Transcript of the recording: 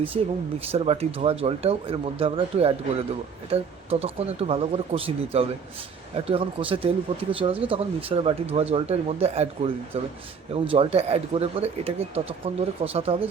দিয়েছি এবং মিক্সার বাটি ধোয়া জলটাও এর মধ্যে আমরা একটু অ্যাড করে দেবো। এটা ততক্ষণ একটু ভালো করে কষিয়ে নিতে হবে। একটু এখন কষে তেল উপর থেকে চলে আসবে, তখন মিক্সারের বাটি ধোয়া জলটা এর মধ্যে অ্যাড করে দিতে হবে এবং জলটা অ্যাড করে পরে এটাকে ততক্ষণ ধরে কষাতে হবে।